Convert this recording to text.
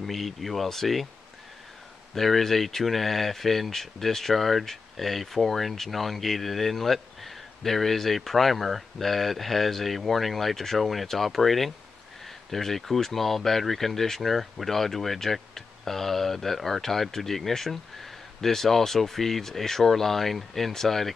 Meet ULC. There is a 2.5 inch discharge, a 4-inch non-gated inlet. There is a primer that has a warning light to show when it's operating. There's a Kussmaul battery conditioner with auto eject that are tied to the ignition. This also feeds a shoreline inside a